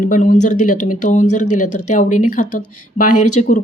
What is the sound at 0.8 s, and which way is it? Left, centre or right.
Speech, left.